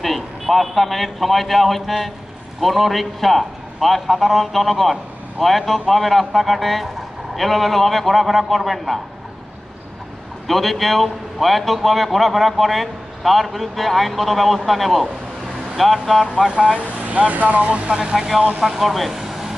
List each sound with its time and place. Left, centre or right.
0.0 s a man's voice: centre
10.4 s a man's voice: centre
16.7 s speech: right
18.1 s speech: centre